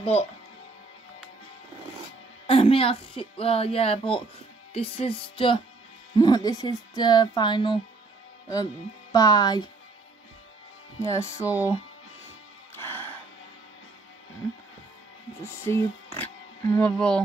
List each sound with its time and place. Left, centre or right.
0.0 s speech: left
2.4 s a woman's voice: left
9.1 s speech: centre
11.0 s speech: centre
11.4 s speech: centre
15.4 s speech: centre